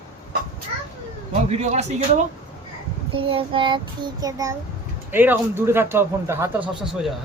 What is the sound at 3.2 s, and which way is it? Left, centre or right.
Speech, centre.